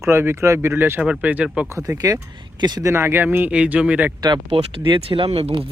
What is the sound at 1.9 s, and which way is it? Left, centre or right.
Speech, right.